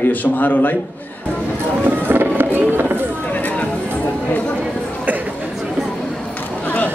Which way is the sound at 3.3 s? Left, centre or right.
Left.